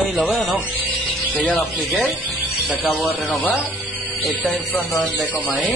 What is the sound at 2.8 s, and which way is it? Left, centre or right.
Speech, left.